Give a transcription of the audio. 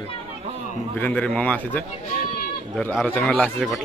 वीरेन्द्र मामा आसिछे। इधर आरो चेंगरा आसिछे।